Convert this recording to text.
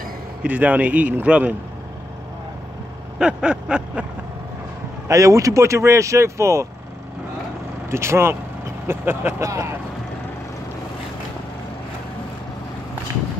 He just down there eating and grubbing. Hey, yo, what you bought your red shirt for? The Trump.